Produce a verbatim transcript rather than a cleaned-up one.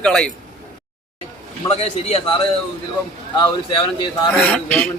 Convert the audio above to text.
കളയും. നമ്മളൊക്കെ ശരിയാ സാറ്, ചിലപ്പം ആ ഒരു സേവനം ചെയ്ത് സാറ് ഗവൺമെന്റ്.